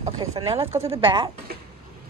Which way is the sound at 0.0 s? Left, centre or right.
Right.